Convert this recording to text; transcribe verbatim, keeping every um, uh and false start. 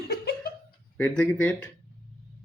পেট দেখি, পেট।